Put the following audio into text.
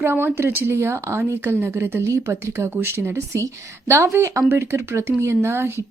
ಗ್ರಾಮಾಂತರ ಜಿಲ್ಲೆಯ ಆನೇಕಲ್ ನಗರದಲ್ಲಿ ಪತ್ರಿಕಾಗೋಷ್ಠಿ ನಡೆಸಿ, ನಾವೇ ಅಂಬೇಡ್ಕರ್ ಪ್ರತಿಮೆಯನ್ನ.